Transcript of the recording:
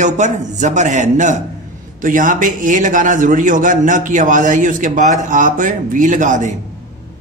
ऊपर ज़बर है न, तो यहाँ पे ए लगाना ज़रूरी होगा, न की आवाज़ आएगी, उसके बाद आप we लगा दें।